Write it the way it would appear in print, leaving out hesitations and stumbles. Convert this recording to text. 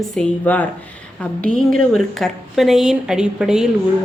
செய்வார் அப்படிங்கிற ஒரு கற்பனையின் அடிப்படையில்.